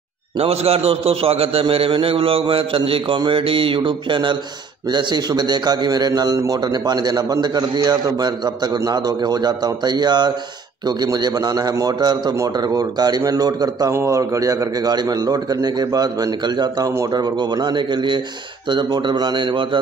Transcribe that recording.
नमस्कार दोस्तों, स्वागत है मेरे मिनी ब्लॉग में चंजी comedy YouTube channel. जैसे ही सुबह देखा कि मेरे नल मोटर ने पानी देना बंद कर दिया, तो मैं अब तक नहा धो के हो जाता हूँ तैयार, क्योंकि मुझे बनाना है मोटर। तो मोटर को गाड़ी में लोड करता हूँ और गड़िया करके गाड़ी में लोड करने के बाद मैं निकल जाता हूँ मोटर को बनाने के लिए। तो जब मोटर बनाने पहुँचा।